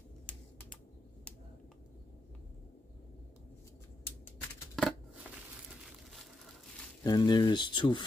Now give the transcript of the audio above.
Then there is two